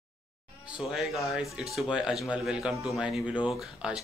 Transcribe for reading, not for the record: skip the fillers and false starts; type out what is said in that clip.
So hey guys, it's your boy Ajmal, welcome to my new vlog. आज।